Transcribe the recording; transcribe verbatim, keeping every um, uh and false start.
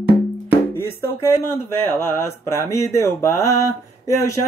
Estou queimando velas pra me derrubar. Eu já